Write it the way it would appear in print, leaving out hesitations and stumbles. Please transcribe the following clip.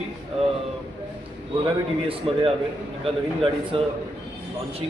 बोरगावे TVSमध्ये आलो आहे. एका नवीन गाडीचं लॉन्चिंग.